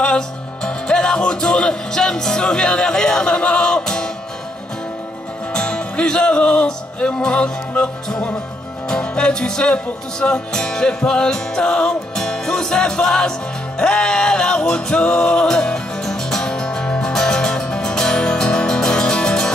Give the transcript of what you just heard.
Et la roue tourne, je me souviens de rien, maman. Plus j'avance et moins je me retourne. Et tu sais, pour tout ça, j'ai pas le temps. Tout s'efface et la roue tourne.